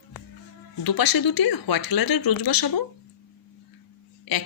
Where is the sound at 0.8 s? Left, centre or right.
Left.